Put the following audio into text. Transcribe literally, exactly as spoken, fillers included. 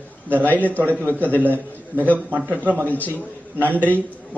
இந்த ரயிலை தொடக்கி வைக்கிறதில் மிக மட்டற்ற மகிழ்ச்சி. நன்றி.